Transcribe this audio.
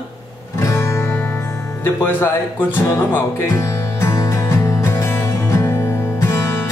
Depois vai, continua normal, ok?